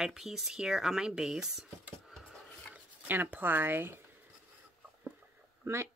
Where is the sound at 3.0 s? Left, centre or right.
Right.